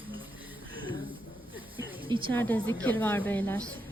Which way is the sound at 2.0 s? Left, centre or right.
Centre.